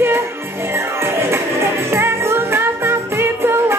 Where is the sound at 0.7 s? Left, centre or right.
Right.